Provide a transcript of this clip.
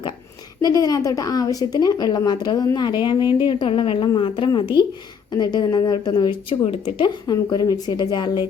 എന്നിട്ട് ഇതിനകത്തോട്ട് ആവശ്യത്തിന് വെള്ളം മാത്രം, അതൊന്ന് അരയാൻ വേണ്ടിയിട്ടുള്ള വെള്ളം മാത്രം മതി. എന്നിട്ട് ഇതിനകത്തോട്ടൊന്ന് ഒഴിച്ച് കൊടുത്തിട്ട് നമുക്കൊരു മിക്സിയുടെ ജാറിലേക്ക്